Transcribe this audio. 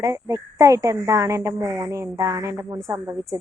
വ്യക്തമായിട്ട് എന്താണ് എന്റെ മോന് സംഭവിച്ചത്.